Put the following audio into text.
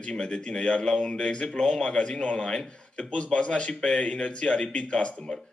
De tine. Iar de exemplu, la un magazin online, te poți baza și pe inerția repeat customer.